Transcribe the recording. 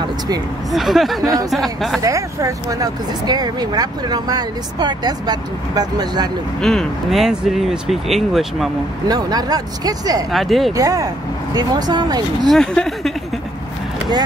Experience. You know what I'm saying? So that first one though, because it scared me. When I put it on mine and it sparked, that's about as much as I knew. Mans didn't even speak English, Mama. No, not at all. Did you catch that? I did. Yeah. Did more sign language. Yeah.